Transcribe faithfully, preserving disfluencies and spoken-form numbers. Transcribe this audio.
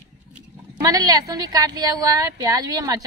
मैंने लहसुन भी काट लिया हुआ है, प्याज भी है, मिर्चा।